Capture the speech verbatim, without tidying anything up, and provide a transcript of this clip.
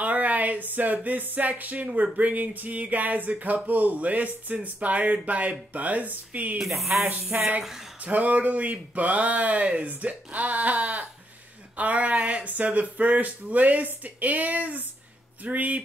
Alright, so this section we're bringing to you guys a couple lists inspired by BuzzFeed. Hashtag totally buzzed. Uh, Alright, so the first list is three.